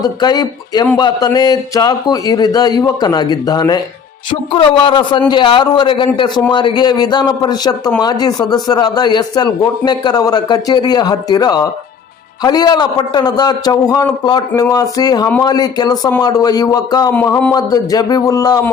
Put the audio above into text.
ಕೈಫ್ ಎಂಬಾತನೇ ಚಾಕು ಇರಿದ ಯುವಕನಾಗಿದ್ದಾನೆ. ಶುಕ್ರವಾರ ಸಂಜೆ 6:30 ಗಂಟೆ ಸುಮಾರಿಗೆ ವಿಧಾನ ಪರಿಷತ್ ಮಾಜಿ ಸದಸ್ಯರಾದ ಎಸ್ಎಲ್ ಘೋಟ್ನೇಕರ್ ಅವರ ಕಚೇರಿಯ ಹತ್ತಿರ ಹಳಿಯಾಳ ಪಟ್ಟಣದ ಚೌಹಾಣ್ ಪ್ಲಾಟ್ ನಿವಾಸಿ ಹಮಾಲಿ ಕೆಲಸ ಮಾಡುವ ಯುವಕ ಮೊಹಮ್ಮದ್ ಜಬೀವುಲ್ಲಾ.